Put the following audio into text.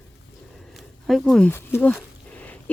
아이고, 이거.